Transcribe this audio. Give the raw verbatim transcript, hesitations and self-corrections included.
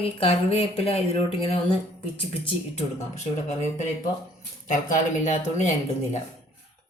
ഈ കറിവേപ്പില ഇതിലോട്ടിങ്ങനെ ഒന്ന് പിച്ചി പിച്ചി ഇട്ട് കൊടുക്കാം. പക്ഷേ ഇവിടെ കറിവേപ്പില ഇപ്പോൾ തൽക്കാലം ഇല്ലാത്തതുകൊണ്ട് ഞാൻ ഇടുന്നില്ല.